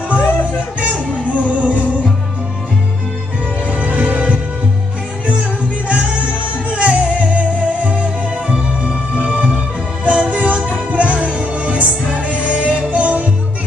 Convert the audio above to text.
Amor eterno, inolvidable. Tarde o temprano estaré contigo.